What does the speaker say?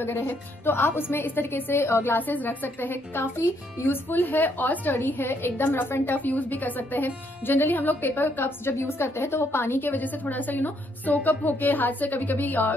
वगैरह है, तो आप उसमें इस तरीके से ग्लासेस रख सकते हैं। काफी यूजफुल है और स्टडी है, एकदम rough and tough use भी कर सकते हैं। जनरली हम लोग पेपर कप्स जब यूज करते हैं तो वो पानी की वजह से थोड़ा सा सोकअप होके हाथ से कभी कभी।